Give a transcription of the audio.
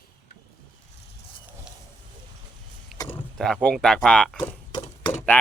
ตากพงตากผ้า